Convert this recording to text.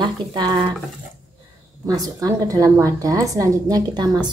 Kita masukkan ke dalam wadah. Selanjutnya kita masukkan.